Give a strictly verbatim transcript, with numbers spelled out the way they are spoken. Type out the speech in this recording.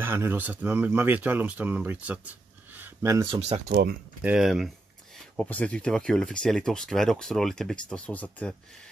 Här nu då, så att man, man vet ju aldrig om strömmen bryts. Så att, men som sagt var, eh, hoppas ni tyckte det var kul och fick se lite åskväder också då, lite blixtar och så, så att eh,